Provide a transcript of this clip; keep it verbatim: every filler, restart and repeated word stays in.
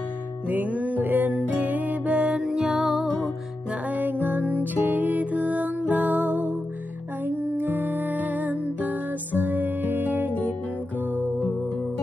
Mình nguyện đi bên nhau, ngại ngần chi thương đau, anh em ta xây nhịp cầu.